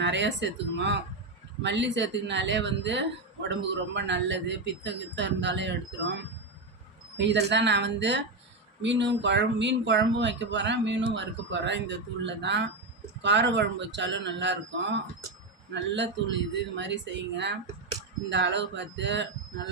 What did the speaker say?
நிறையா சேர்த்துக்கணும். மல்லி சேர்த்துக்கினாலே வந்து உடம்புக்கு ரொம்ப நல்லது. பித்தம் கித்தம் இருந்தாலும் எடுத்துரும். இதில் தான் நான் வந்து மீன் குழம்பும் வைக்க போகிறேன், மீனும் வறுக்க போகிறேன். இந்த தூளில் தான் கார குழம்பு வச்சாலும் நல்லாயிருக்கும். நல்ல தூள் இது. இது மாதிரி செய்யுங்க. இந்த அளவு பார்த்து நல்லா.